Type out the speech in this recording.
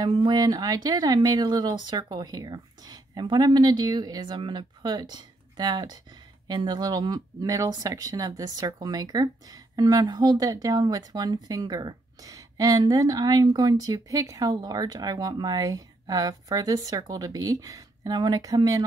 And when I did, I made a little circle here. And what I'm going to do is I'm going to put that in the little middle section of this circle maker. And I'm going to hold that down with one finger. And then I'm going to pick how large I want my furthest circle to be. And I want to come in.